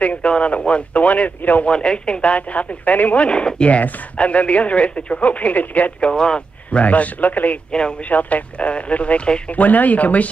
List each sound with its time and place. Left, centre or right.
0.0 s speech: left
1.7 s speech: centre
3.3 s speech: centre
5.9 s speech: centre
9.6 s speech: left